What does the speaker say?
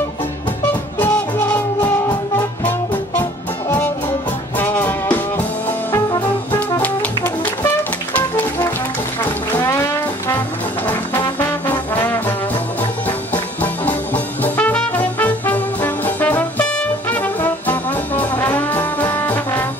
(no speech)